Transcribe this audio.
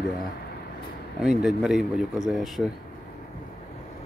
El. Mindegy, mert én vagyok az első.